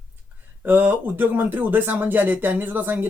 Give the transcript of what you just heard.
उद्योगमंत्री उदय सामंत जे आले, त्यांनी सुद्धा सांगितलं.